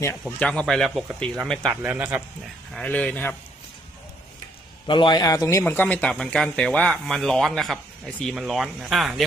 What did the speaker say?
เนี่ยผมจ้ำเข้าไปแล้วปกติแล้วไม่ตัดแล้วนะครับเนี่ยหายเลยนะครับ แล้วรอย R ตรงนี้มันก็ไม่ตัดเหมือนกันแต่ว่ามันร้อนนะครับ IC มันร้อนนะเดี๋ยว